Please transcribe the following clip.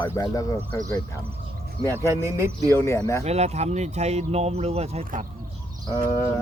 อยไปแล้วก็ค่อยๆทำเนี่ยแค่นี้นิดเดียวเนี่ยนะ เวลาทำนี่ใช้โน้มหรือว่าใช้ตัด เออ